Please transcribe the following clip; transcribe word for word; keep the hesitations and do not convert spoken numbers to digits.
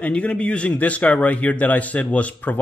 And you're gonna be using this guy right here that I said was provided.